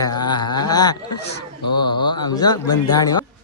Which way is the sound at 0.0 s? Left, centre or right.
Centre.